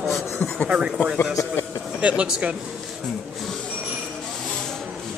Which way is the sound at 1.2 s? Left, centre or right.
Left.